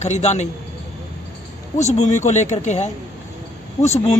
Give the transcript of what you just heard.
खरीदा नहीं, उस भूमि को लेकर के है। उस भूमि।